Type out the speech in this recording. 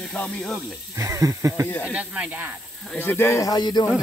They call me ugly. Oh, yeah. And that's my dad. I said, Dad, how you doing?